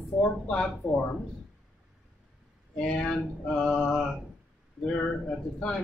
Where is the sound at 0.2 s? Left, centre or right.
Centre.